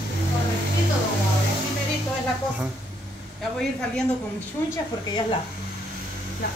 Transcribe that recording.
Correctito, don Mauro, aquí merito es la cosa. Ajá. Ya voy a ir saliendo con mis chunchas porque ya es la